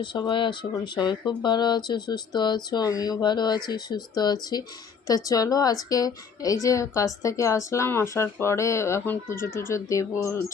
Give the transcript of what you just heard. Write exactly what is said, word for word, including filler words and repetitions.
সবাই? আশা করি সবাই খুব ভালো আছো, সুস্থ আছো। আমিও ভালো আছি, সুস্থ আছি। তো চলো, আজকে এই যে কাজ থেকে আসলাম, আসার পরে এখন পুজো টুজো দেবো।